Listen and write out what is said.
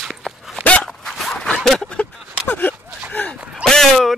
Oh!